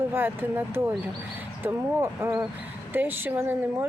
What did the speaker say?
Впливати на долю. Тому те, що вони не можуть.